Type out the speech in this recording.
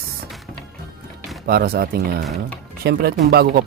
Para sa ating syempre kung bago ka